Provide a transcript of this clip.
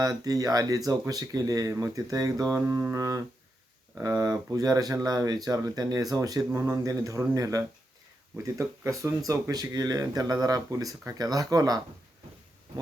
ती आली, चौकशी केली. मग तिथं एक दोन पुजाऱ्याशांना विचारलं, त्यांनी संशयित म्हणून त्यांनी धरून नेलं. मग तिथं कसून चौकशी केली आणि त्यांना जरा पोलीस खाक्या दाखवला. मग.